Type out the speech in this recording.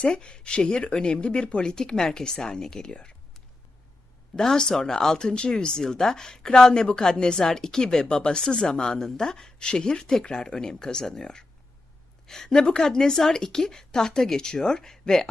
Şehir önemli bir politik merkez haline geliyor. Daha sonra 6. yüzyılda Kral Nebukadnezar II ve babası zamanında şehir tekrar önem kazanıyor. Nebukadnezar II tahta geçiyor ve